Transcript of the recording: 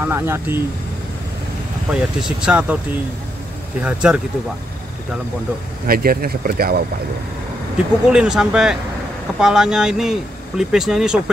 Anaknya disiksa atau dihajar gitu Pak di dalam pondok. Hajarnya seperti apa Pak itu? Dipukulin sampai kepalanya ini, pelipisnya ini sobek.